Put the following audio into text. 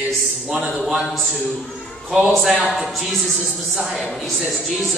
Is one of the ones who calls out that Jesus is Messiah. When he says Jesus